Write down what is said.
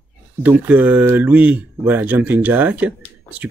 Donc Louis, voilà, jumping jack. Si tu